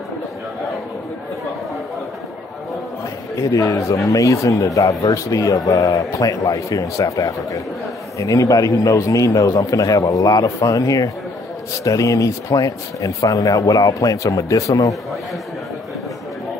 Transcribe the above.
It is amazing the diversity of plant life here in South Africa. And anybody who knows me knows I'm going to have a lot of fun here studying these plants and finding out what all plants are medicinal.